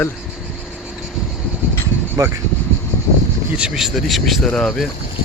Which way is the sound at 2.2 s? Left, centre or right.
Right.